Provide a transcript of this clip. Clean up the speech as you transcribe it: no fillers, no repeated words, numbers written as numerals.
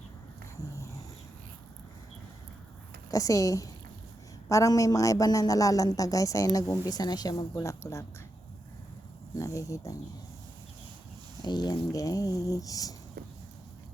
Ayan. Kasi parang may mga iba na nalalanta, guys. Ayan, nag-umpisa na siya magbulaklak. Nakikita niyo. Ayan, guys.